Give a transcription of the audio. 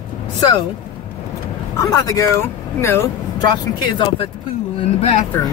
So, I'm about to go, you know, drop some kids off at the pool in the bathroom.